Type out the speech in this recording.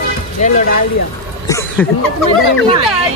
ले लो, डाल दिया।